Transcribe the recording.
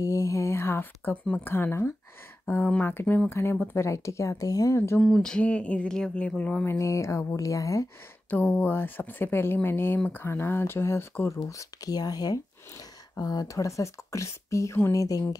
ये है half cup मखाना। Market में मखाने बहुत वैरायटी के आते हैं, जो मुझे इजीली अवेलेबल हुआ मैंने वो लिया है। तो सबसे पहले मैंने मखाना जो है उसको रोस्ट किया है, थोड़ा सा इसको क्रिस्पी होने देंगे।